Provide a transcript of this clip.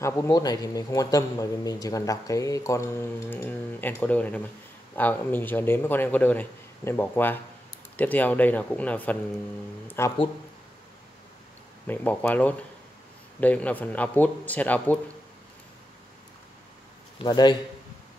Output mode này thì mình không quan tâm bởi vì mình chỉ cần đọc cái con encoder này thôi mà. À, mình chỉ cần đếm cái con encoder này nên bỏ qua. Tiếp theo đây là cũng là phần output, mình bỏ qua lốt. Đây cũng là phần output, set output. Và đây.